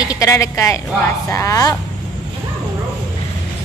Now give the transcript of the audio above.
Kita dah dekat rumah asap.